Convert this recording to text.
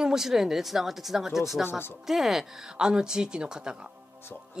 面白いんだよね。つながってつながってつながって、あの地域の方が。そう。